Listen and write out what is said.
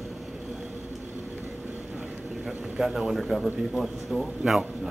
You've got no undercover people at the school? No.